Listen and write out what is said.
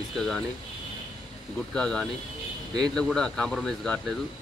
ఇసుక కానీ గుట్కా కానీ దేంట్లో కూడా కాంప్రమైజ్ కావట్లేదు.